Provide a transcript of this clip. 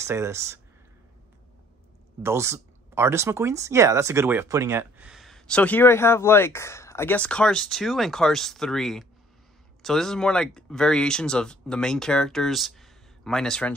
Say this. Those Artist McQueens? Yeah, that's a good way of putting it. So here I have, like, I guess Cars 2 and Cars 3. So this is more like variations of the main characters minus French.